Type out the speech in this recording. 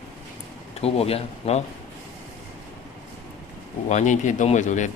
ထိုးပေါ့ဗျာနော်။ဝမ်းငိမ့်ဖြစ်သုံးမယ်ဆိုလဲ။